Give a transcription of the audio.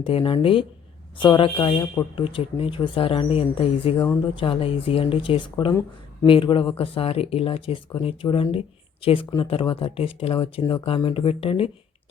అంతేనండి, సొరకాయ పొట్టు చట్నీ చూసారా అండి ఎంత ఈజీగా ఉందో. చాలా ఈజీ అండి చేసుకోవడము. మీరు కూడా ఒకసారి ఇలా చేసుకొని చూడండి. చేసుకున్న తర్వాత టేస్ట్ ఎలా వచ్చిందో కామెంట్ పెట్టండి.